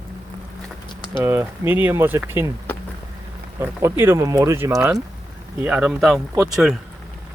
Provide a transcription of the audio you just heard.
미니 연못에 핀 꽃 이름은 모르지만 이 아름다운 꽃을.